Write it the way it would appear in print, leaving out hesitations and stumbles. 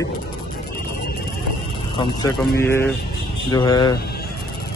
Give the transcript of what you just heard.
कम से कम ये जो है।